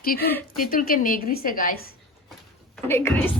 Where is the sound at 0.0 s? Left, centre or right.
Left.